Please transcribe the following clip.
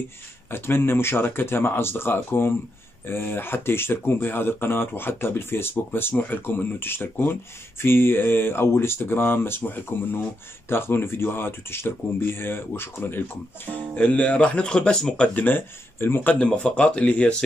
أتمنى مشاركتها مع أصدقائكم حتى يشتركون بهذه القناة، وحتى بالفيسبوك مسموح لكم أنه تشتركون في أو الانستغرام مسموح لكم أنه تاخذون فيديوهات وتشتركون بها، وشكرا لكم. راح ندخل بس مقدمة، المقدمة فقط اللي هي.